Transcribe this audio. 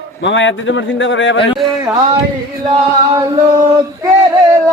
মামা, এত তোমার চিন্তা করে এবার। আইলা লোকের।